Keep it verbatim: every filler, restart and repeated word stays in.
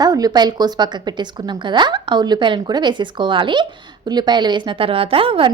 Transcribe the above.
ఉల్లిపాయలు కోసి పక్కకు పెట్టేసుకున్నాం కదా, ఆ ఉల్లిపాయలను కూడా వేసేసుకోవాలి. ఉల్లిపాయలు వేసిన తర్వాత వన్.